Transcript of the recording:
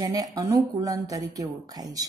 જેને અનુકૂલન તરીકે ઓળખાય છે.